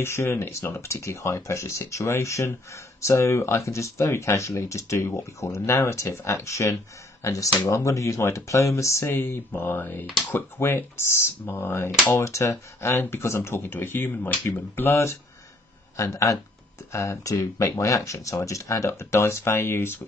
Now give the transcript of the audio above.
It's not a particularly high pressure situation, so I can just very casually just do what we call a narrative action and just say, well, I'm going to use my diplomacy, my quick wits, my orator, and because I'm talking to a human, my human blood, and add to make my action. So I just add up the dice values.